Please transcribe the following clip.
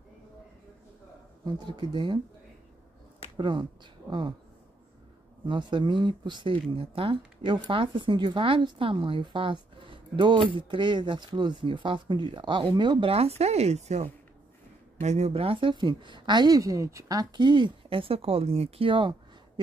Entra aqui dentro. Pronto, ó. Nossa mini pulseirinha, tá? Eu faço assim de vários tamanhos. Eu faço 12, 13, as florzinhas. Eu faço com... Ó, o meu braço é esse, ó. Mas meu braço é fino. Aí, gente, aqui, essa colinha aqui, ó.